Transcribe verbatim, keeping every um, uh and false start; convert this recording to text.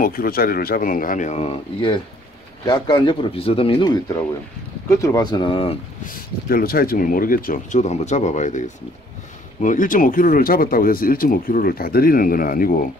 오 킬로그램짜리를 잡았는가 하면 이게 약간 옆으로 비스듬히 누워 있더라고요. 겉으로 봐서는 별로 차이점을 모르겠죠. 저도 한번 잡아 봐야 되겠습니다. 뭐 일 점 오 킬로그램를 잡았다고 해서 일 점 오 킬로그램를 다 드리는 건 아니고.